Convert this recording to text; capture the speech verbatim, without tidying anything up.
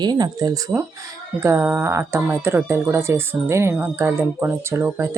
నాకు తెలుసు. ఇంకా అత్తమ్మ అయితే రొట్టెలు కూడా చేస్తుంది. నేను వంకాయలు తెంపుకొని వచ్చేలోపు అయితే.